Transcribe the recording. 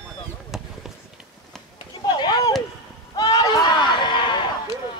Que bolão! Ai!